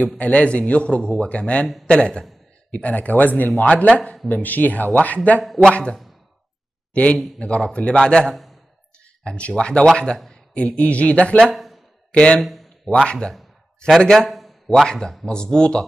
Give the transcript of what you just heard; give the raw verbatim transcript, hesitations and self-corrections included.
يبقى لازم يخرج هو كمان تلاتة. يبقى أنا كوزن المعادلة بمشيها واحدة واحدة. تاني نجرب في اللي بعدها، همشي واحدة واحدة. ال E G داخلة كام؟ واحدة، خارجة واحدة، مظبوطة.